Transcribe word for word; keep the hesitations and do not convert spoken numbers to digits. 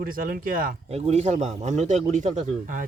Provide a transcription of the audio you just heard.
গুড়ি চালুন কিয়া? এক গুড়ি চালবাম, আপনিও তো এক গুড়ি চালতাছুন। হ্যাঁ।